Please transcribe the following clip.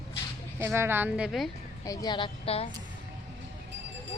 এবার রান দেবে। এই যে আর একটা।